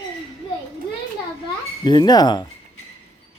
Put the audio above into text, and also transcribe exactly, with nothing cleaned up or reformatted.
പിന്നെ.